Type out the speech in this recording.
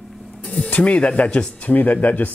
To me, that just